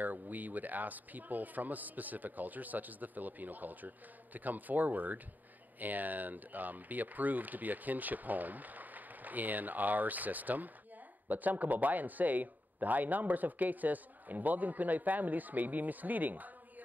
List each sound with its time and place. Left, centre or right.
0.0 s speech: right